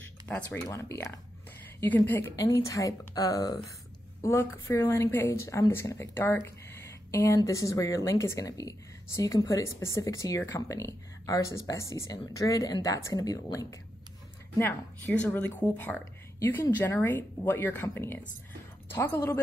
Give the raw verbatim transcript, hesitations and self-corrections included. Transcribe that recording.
That's where you wanna be at. You can pick any type of look for your landing page. I'm just gonna pick dark, and this is where your link is gonna be. So you can put it specific to your company. Ours is Besties in Madrid, and that's gonna be the link. Now, here's a really cool part. You can generate what your company is. Talk a little bit.